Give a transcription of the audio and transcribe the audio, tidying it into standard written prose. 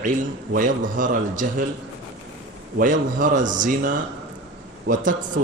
இல்ம் வயல்ஹர் அல் ஜஹல் வயல்ஹர் அஸ்-ஜினா வதக்ஸுர.